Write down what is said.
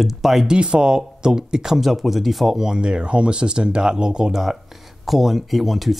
By default, it comes up with a default one there, homeassistant.local.:8123.